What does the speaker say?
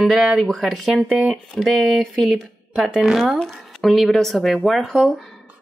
Aprender a dibujar gente de Philip Patenaude, un libro sobre Warhol.